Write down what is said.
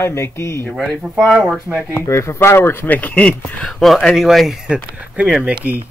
Hi, Mickey. Get ready for fireworks, Mickey. Get ready for fireworks, Mickey. Well, anyway, come here, Mickey.